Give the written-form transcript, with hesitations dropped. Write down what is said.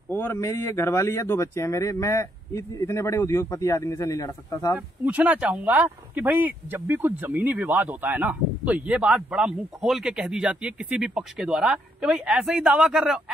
और मेरी एक घरवाली है, 2 बच्चे हैं मेरे। मैं इतने बड़े उद्योगपति आदमी से नहीं लड़ सकता साहब। पूछना चाहूंगा कि भाई जब भी कुछ जमीनी विवाद होता है ना, तो ये बात बड़ा मुंह खोल के कह दी जाती है किसी भी पक्ष के द्वारा कि भाई ऐसे ही दावा कर रहे हो।